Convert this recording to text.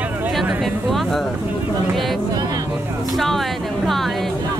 Thiab tus Facebook. Sau nws Nplog.